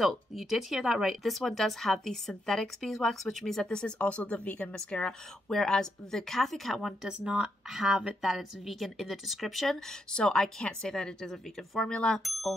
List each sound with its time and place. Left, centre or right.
0.0 s a woman's voice: centre
1.0 s a woman's voice: centre
3.6 s a woman's voice: centre
7.1 s a woman's voice: centre
10.1 s a woman's voice: centre
12.2 s a woman's voice: centre